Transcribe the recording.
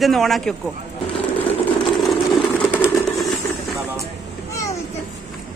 ഇതൊന്ന് ഓണാക്കി വെക്കോ.